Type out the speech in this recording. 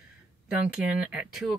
Dunkin' at 2